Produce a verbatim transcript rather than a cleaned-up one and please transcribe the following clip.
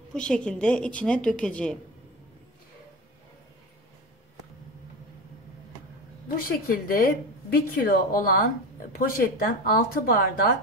Bu şekilde içine dökeceğim. Bu şekilde bir kilo olan poşetten altı bardak.